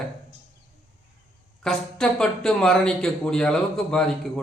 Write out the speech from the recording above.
கஷ்டப்பட்டு மரணிக்கக்கூடிய அளவுக்கு பாதிக்க.